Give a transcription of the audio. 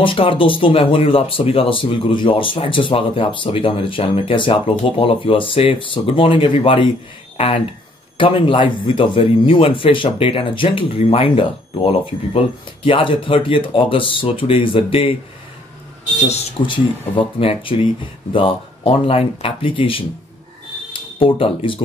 नमस्कार दोस्तों, मैं हूं अनिरुद्ध, आप सभी का the civil गुरुजी और स्वैग से स्वागत है आप सभी का मेरे चैनल में। कैसे आप लोग? Hope all of you are safe. So good morning everybody and coming live with a very new and fresh update and a gentle reminder to all of you people कि आज है 30th August. So today is the day, just कुछ ही वक्त में actually the online application portal is